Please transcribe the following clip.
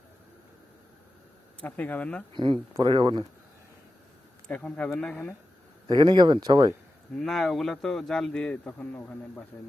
আপনি খাবেন না? হুম, পরে খাবো না। এখন খাবেন না এখানে? এখানেই খাবেন সবাই? না, ওগুলা তো জাল দিয়ে তখন ওখানে বাসায়।